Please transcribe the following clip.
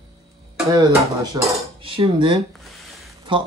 Evet arkadaşlar. Şimdi.